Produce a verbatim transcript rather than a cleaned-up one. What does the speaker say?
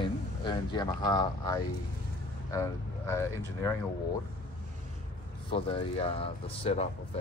Earned Yamaha a, a, a engineering award for the uh, the setup of that.